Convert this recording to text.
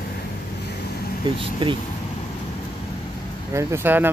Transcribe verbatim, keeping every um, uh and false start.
Page three. Ganito sana.